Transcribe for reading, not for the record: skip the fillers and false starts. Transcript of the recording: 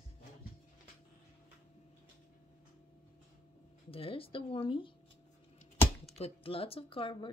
There's the wormy. I put lots of cardboard.